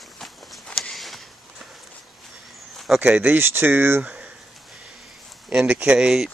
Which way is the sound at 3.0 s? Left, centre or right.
Right.